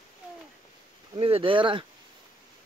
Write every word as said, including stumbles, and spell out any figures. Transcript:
Fammi vedere.